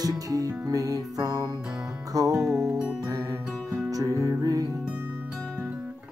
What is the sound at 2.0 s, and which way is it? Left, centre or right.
Music, right.